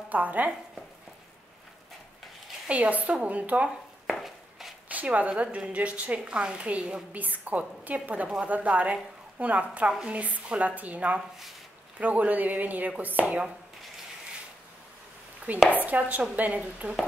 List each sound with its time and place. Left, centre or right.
0.1 s a woman's voice: right
2.7 s a woman's voice: right
4.2 s a sound: centre
4.8 s a sound: right
5.4 s a woman's voice: right
11.1 s speech: centre
12.0 s a woman's voice: right
15.5 s a woman's voice: right